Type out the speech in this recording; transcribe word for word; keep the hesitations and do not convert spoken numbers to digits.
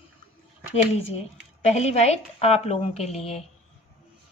ये लीजिए, पहली बाइट आप लोगों के लिए।